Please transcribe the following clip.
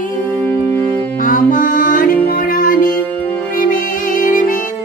আমার পরাণে প্রেমের।